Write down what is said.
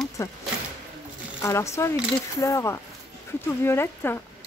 Alors soit avec des fleurs plutôt violettes.